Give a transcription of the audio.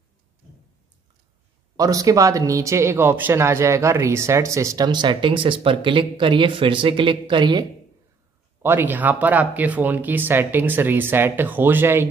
और उसके बाद नीचे एक ऑप्शन आ जाएगा reset system settings, इस पर क्लिक करिए, फिर से क्लिक करिए और यहाँ पर आपके फ़ोन की सेटिंग्स रीसेट हो जाएगी।